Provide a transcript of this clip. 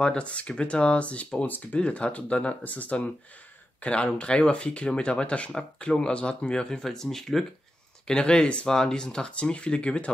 War, dass das Gewitter sich bei uns gebildet hat und dann ist es dann, keine Ahnung, 3 oder 4 Kilometer weiter schon abgeklungen, also hatten wir auf jeden Fall ziemlich Glück. Generell, es war an diesem Tag ziemlich viele Gewitter.